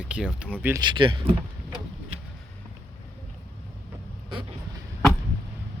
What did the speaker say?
Такі автомобільчики.